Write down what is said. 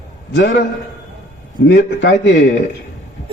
जर काय ते.